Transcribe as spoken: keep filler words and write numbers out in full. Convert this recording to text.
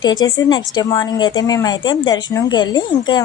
Stay చేసి next day morning అయితే మేమైతే దర్శనంకి వెళ్ళి ఇంకా.